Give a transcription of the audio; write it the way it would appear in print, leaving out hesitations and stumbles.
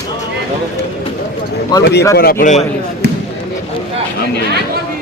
ફરી એકવાર આપણે.